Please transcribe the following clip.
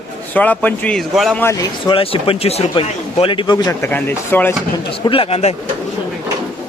1625 गोळा माल आहे, 1625 रुपये. क्वालिटी बघू शकता कांद्याची, 1625. कुठला कांदा आहे?